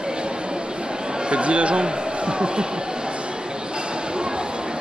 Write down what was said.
Faites-y la jambe.